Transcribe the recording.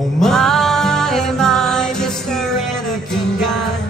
My, Mr. Anakin guy.